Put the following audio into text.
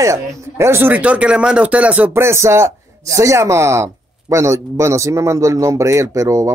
El suscriptor que le manda a usted la sorpresa se llama... Bueno, sí me mandó el nombre él, pero vamos.